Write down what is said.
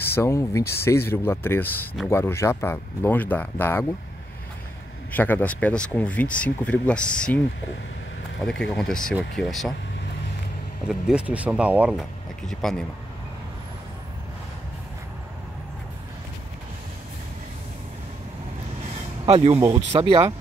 São 26,3 no Guarujá, para longe da água. Chácara das Pedras com 25,5. Olha o que aconteceu aqui, olha só. Olha a destruição da orla aqui de Ipanema. Ali o Morro do Sabiá.